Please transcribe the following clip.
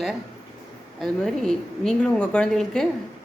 அது மாதிரி நீங்களும் உங்கள் குழந்தைகளுக்கு.